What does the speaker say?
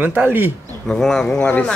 Tá ali. Mas vamos lá ver se...